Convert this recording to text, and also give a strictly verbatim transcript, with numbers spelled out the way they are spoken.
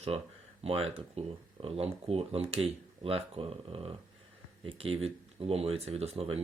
Що має таку ламку, ламкий, легко, е, який відломується від основи.